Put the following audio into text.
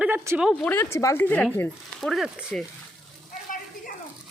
পড়ে যাচ্ছে বাবু, পড়ে যাচ্ছে, বালতিতে রাখেন, পড়ে যাচ্ছে।